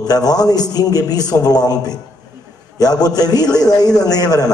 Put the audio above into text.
Boste vani s tim gebisom v lampi. Ja, boste videli, da ide nevreme.